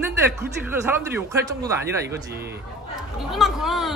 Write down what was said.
맞는데 굳이 그걸 사람들이 욕할 정도는 아니라 이거지. 누구나 그런.